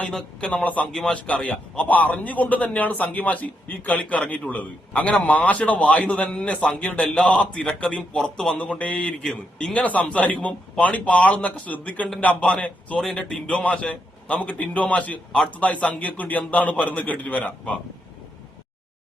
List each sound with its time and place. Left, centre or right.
0.3 s speech: left
0.6 s a man's voice: left
1.1 s a man's voice: left
1.9 s a man's voice: left
6.7 s a man's voice: left; by 8.5 s centre
8.5 s a man's voice: left
9.2 s a man's voice: centre
9.7 s a man's voice: left